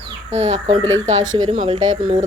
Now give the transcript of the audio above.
അക്കൗണ്ടിലേക്ക് കാശ് വരും. അവളുടെ 100.